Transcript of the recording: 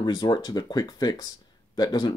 Resort to the quick fix that doesn't.